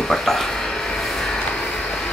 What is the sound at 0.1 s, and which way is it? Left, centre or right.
Speech, centre.